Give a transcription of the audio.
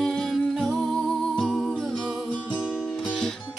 Overload.